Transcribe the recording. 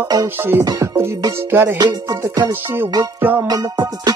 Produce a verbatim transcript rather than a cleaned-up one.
Own shit. But you bitches gotta hate for the kind of shit what y'all motherfucking people.